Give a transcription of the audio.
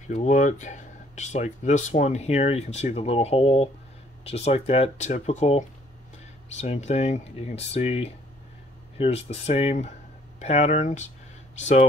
If you look, just like this one here, you can see the little hole, just like that, typical. Same thing, you can see here's the same patterns. So